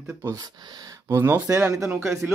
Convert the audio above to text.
Pues no sé, la neta nunca decirlo.